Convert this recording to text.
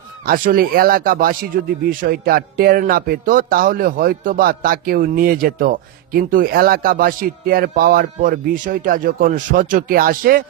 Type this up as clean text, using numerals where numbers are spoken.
আসলে এলাকাবাসী যদি বিষয়টা টের না পেত তাহলে হয়তোবা তাকেও নিয়ে যেত, কিন্তু এলাকাবাসী টের পাওয়ার পর বিষয়টা যখন সচকে আসে।